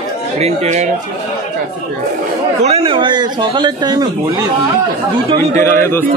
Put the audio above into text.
Green terror আছে 400 টাকা। করে নে ভাই, সকালের টাইমে বলি দুটো। ग्रीन टेरर है दोस्तों।